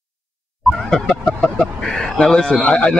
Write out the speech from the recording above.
Now listen,